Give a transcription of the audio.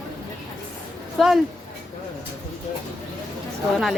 चल. आले.